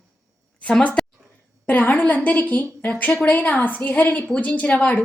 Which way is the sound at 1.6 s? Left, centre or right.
Left.